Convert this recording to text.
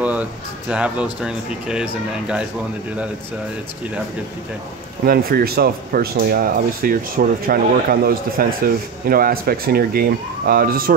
To have those during the PKs and guys willing to do that, it's key to have a good PK. And then for yourself personally, obviously you're sort of trying to work on those defensive, aspects in your game. Does this sort